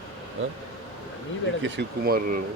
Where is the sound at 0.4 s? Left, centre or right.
Right.